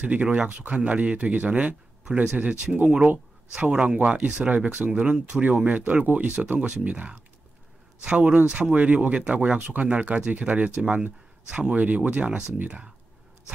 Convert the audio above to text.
드리기로 약속한 날이 되기 전에 블레셋의 침공으로 사울왕과 이스라엘 백성들은 두려움에 떨고 있었던 것입니다. 사울은 사무엘이 오겠다고 약속한 날까지 기다렸지만 사무엘이 오지 않았습니다.